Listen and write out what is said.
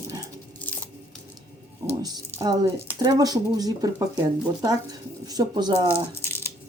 Ось. Але треба, щоб був зіпер-пакет, бо так все поза.